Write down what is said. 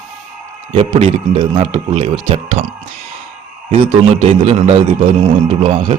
எப்படி இருக்கின்றது நாட்டுக்குள்ளே ஒரு சட்டம். இது 95 2013 மூலமாக.